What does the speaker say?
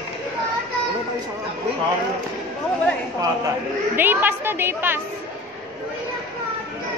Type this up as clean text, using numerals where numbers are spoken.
Day pass to, day pass.